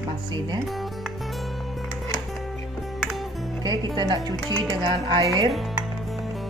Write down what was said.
Masin ya. Okey, kita nak cuci dengan air.